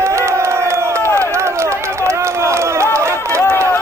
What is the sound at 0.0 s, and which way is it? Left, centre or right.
Run, right.